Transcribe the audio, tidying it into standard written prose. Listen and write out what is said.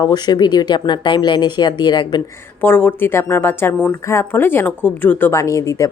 অবশ্যই ভিডিওটি আপনার টাইম লাইনে শেয়ার দিয়ে রাখবেন, পরবর্তীতে আপনার বাচ্চার মন খারাপ হলে যেন খুব দ্রুত বানিয়ে দিতে।